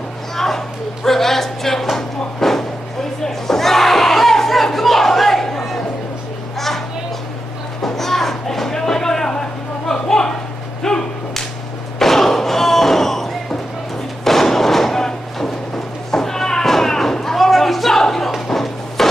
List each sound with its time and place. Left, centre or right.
1.0 s music: centre
4.7 s a sound: centre
7.8 s music: centre
10.8 s whip: centre
12.0 s thump: centre
16.1 s a sound: centre